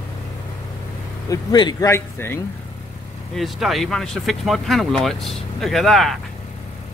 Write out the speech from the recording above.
The really great thing is Dave managed to fix my panel lights. Look at that.